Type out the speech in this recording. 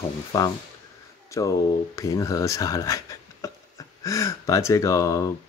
恐慌就平和下来，把这个。